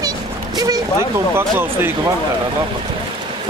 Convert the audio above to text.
Likumpaklausīgu vakaru ar labvakaru.